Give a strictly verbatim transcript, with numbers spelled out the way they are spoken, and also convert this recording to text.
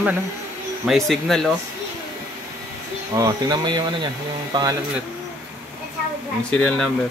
Ano? May signal, oh. Oh, tingnan mo yung ano niya, yung pangalan ulit. Yung serial number.